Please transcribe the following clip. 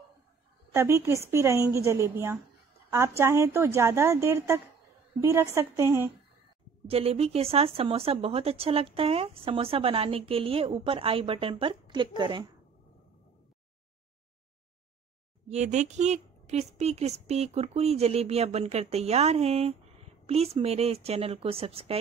तभी क्रिस्पी रहेंगी जलेबियाँ। आप चाहें तो ज़्यादा देर तक भी रख सकते हैं। जलेबी के साथ समोसा बहुत अच्छा लगता है। समोसा बनाने के लिए ऊपर आई बटन पर क्लिक करें। ये देखिए, क्रिस्पी क्रिस्पी कुरकुरी जलेबियाँ बनकर तैयार हैं। प्लीज़ मेरे चैनल को सब्सक्राइब।